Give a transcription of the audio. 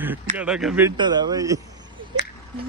घड़ा का फिल्टर है भाई।